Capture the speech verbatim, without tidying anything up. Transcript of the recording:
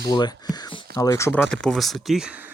Були. Але якщо брати по висоті,